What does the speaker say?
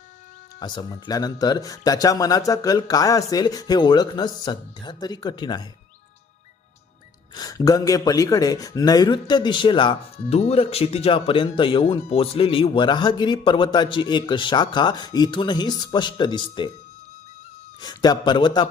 असं म्हटल्यानंतर त्याच्या मनाचा कल काय असेल हे ओळखणं सध्या तरी कठीण आहे. गंगेपलीकडे नैऋत्य दिशेला दूर क्षितिजापर्यंत येऊन पोचलेली वराहगिरी पर्वताची एक शाखा इथूनही स्पष्ट दिसते. त्या पर्वता.